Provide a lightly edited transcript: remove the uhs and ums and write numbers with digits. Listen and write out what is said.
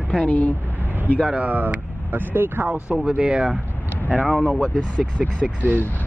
Penney. You got a steakhouse over there, and I don't know what this 666 is.